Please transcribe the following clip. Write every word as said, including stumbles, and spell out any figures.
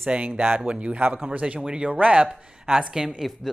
Saying that when you have a conversation with your rep, ask him if the,